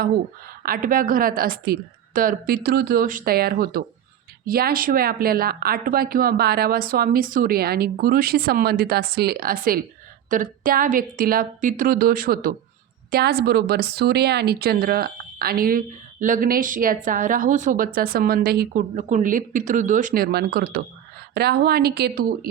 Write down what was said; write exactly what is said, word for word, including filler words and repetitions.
राहू आठव्या घरात असतील तर पितृदोष तयार होतो. याशिवाय आपल्याला आठवा किंवा बारावा स्वामी सूर्य आणि गुरुशी संबंधित असले असेल तर त्या व्यक्तीला पितृदोष होतो. त्याचबरोबर सूर्य आणि चंद्र आणि लग्नेश याचा राहूसोबतचा संबंधही कुंडलीत पितृदोष निर्माण करतो. राहू आणि केतू.